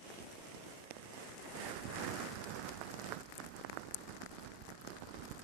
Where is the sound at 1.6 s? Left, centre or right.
Right.